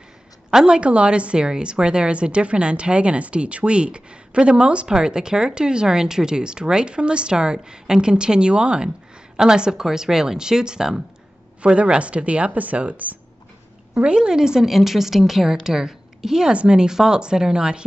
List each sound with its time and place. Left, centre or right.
0.5 s a woman's voice: centre; by 13.2 s right
13.9 s a woman's voice: centre